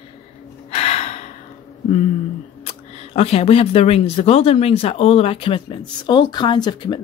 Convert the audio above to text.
Okay, we have the rings. The golden rings are all about commitments, all kinds of commitments.